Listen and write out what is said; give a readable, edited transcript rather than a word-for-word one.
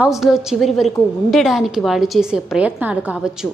హౌస్లో చివరి వరకు ఉండడానికి వాళ్ళు చేసే ప్రయత్నాలు కావచ్చు.